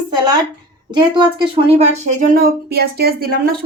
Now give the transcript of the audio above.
Salad, যেহেতু আজকে শনিবার সেই জন্য পেঁয়াজ টিয়াজ দিলাম না।